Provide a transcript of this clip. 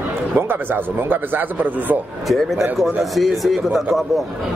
Bon cabezazo, pero su so. Che, mi ta konosí, sí, ku ta bom.